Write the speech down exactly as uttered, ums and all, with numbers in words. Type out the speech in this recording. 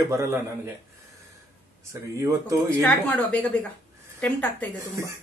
ಬರಲ್ಲ ನನಗೆ. ಸರಿ, ಇವತ್ತು ಸ್ಟಾರ್ಟ್ ಮಾಡುವ, ಬೇಗ ಬೇಗ, ಟೆಂಪ್ಟ್ ಆಗ್ತಾ ಇದೆ ತುಂಬಾ.